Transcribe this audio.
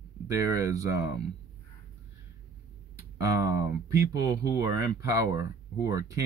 There is people who are in power, who are